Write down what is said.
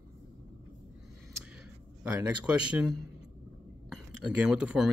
All right, next question. Again with the formula.